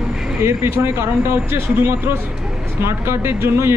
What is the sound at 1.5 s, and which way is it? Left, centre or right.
Speech, right.